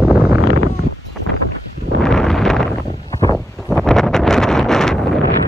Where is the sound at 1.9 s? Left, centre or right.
Centre.